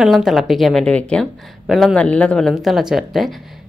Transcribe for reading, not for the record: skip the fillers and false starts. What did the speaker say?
വെള്ളം തിളപ്പിക്കാൻ വേണ്ടി വെക്കാം. വെള്ളം നല്ലതുപോലെ ഒന്ന് തിളച്ച് വരട്ടെ.